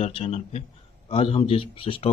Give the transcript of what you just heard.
Channel पे। आज हम जिस स्टॉक।